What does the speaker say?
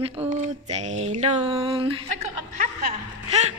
All day long. I got a pepper.